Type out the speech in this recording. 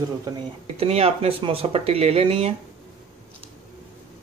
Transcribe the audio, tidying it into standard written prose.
ज़रूरत नहीं है। इतनी आपने समोसा पट्टी ले लेनी है।